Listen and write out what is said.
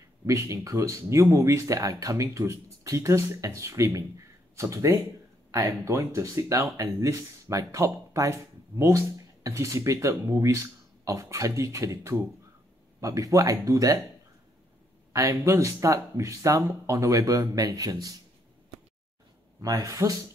which includes new movies that are coming to theaters and streaming. So today, I am going to sit down and list my top 5 most anticipated movies of 2022. But before I do that, I am going to start with some honorable mentions. My first